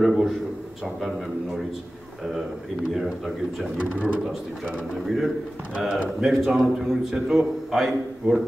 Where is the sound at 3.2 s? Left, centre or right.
Centre.